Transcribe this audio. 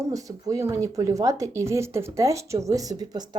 Собою маніпулювати і вірте в те, що ви собі поставили.